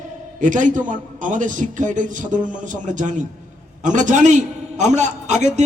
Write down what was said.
এটাই তো আমাদের শিক্ষা, এটাই তো সাধারণ মানুষ আমরা জানি, আমরা আগের দিন।